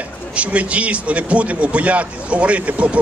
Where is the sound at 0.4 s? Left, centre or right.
Right.